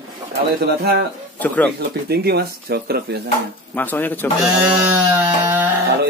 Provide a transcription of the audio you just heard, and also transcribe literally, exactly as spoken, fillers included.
Kalau Idul Adha Jogrok. Lebih, lebih tinggi Mas, jogrok biasanya. Masuknya ke jogrok. Kalau